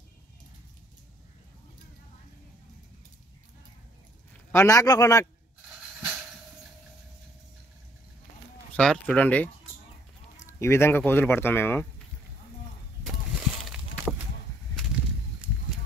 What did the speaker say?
నాకు నాకు సార్ చూడండి, ఈ విధంగా కోతులు పడతాం మేము.